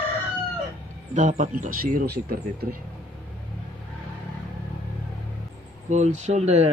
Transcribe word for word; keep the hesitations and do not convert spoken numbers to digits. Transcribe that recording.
Dapat unta zero six thirty-three. Cold shoulder.